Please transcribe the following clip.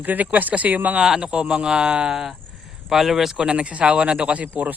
Nagre-request kasi yung mga ano ko, mga followers ko na nagsasawa na daw kasi puro